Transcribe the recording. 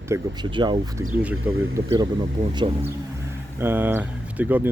Tego przedziałów, tych dużych, to dopiero będą połączone. W tygodniu.